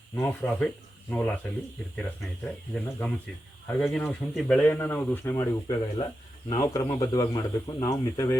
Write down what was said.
No profit no ಲಾಸಲ್ಲಿ ಇರ್ತೀರ ಸ್ನೇಹಿತರೆ. ಇದನ್ನು ಗಮನಿಸಿ. ಹಾಗಾಗಿ ನಾವು ಶುಂಠಿ ಬೆಳೆಯನ್ನು ನಾವು ದೂಷಣೆ ಮಾಡಿ ಉಪಯೋಗ ಇಲ್ಲ. ನಾವು ಕ್ರಮಬದ್ಧವಾಗಿ ಮಾಡಬೇಕು. ನಾವು ಮಿತವ್ಯಯ.